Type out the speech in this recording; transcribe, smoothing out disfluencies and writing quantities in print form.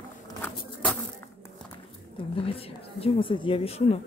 Так, давайте идем. Вот, кстати, я вишу на.